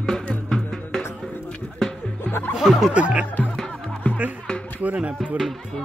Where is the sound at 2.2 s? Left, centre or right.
Left.